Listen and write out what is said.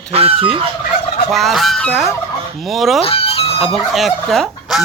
হয়েছি 5টা মোরগ এবং একটা।